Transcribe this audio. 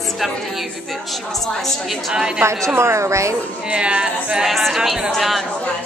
Stuff to you that she was supposed to get to you. By tomorrow, right? Yeah, but has to be done.